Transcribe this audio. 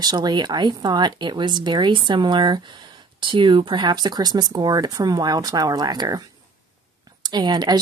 Initially, I thought it was very similar to perhaps a Christmas gourd from Wildflower Lacquer. And as